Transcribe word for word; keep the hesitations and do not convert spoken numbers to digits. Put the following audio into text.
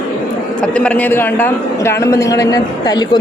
സത്യം പറഞ്ഞത് കണ്ടാ കാണുമ്പോൾ നിങ്ങൾ എന്നെ തല്ലിക്കൊന്നു.